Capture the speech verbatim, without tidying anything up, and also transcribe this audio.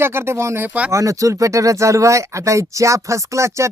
करते भावनो. हे पा भावनो, चूल पेटवणं चालू आहे. आता ही चहा फर्स्ट क्लास चहा.